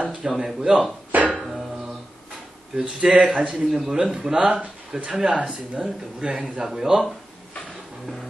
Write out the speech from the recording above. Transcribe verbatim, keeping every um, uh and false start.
기념회고요. 어, 그 주제에 관심 있는 분은 누구나 그 참여할 수 있는 그 무료 행사고요. 음,